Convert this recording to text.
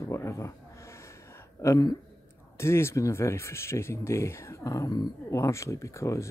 Or whatever. Today's been a very frustrating day, largely because